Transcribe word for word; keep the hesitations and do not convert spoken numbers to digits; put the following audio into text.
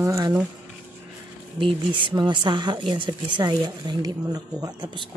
Mga ano, babies, mga saha yan sa Bisaya na hindi mo nakuha. Tapos.